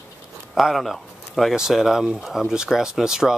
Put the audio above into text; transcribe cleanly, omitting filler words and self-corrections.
I don't know. Like I said, I'm just grasping at straws.